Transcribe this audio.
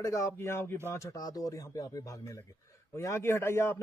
पड़ेगा आपकी यहाँ की ब्रांच हटा दो और यहाँ पे आप भागने लगे, और यहाँ की हटाई आपने।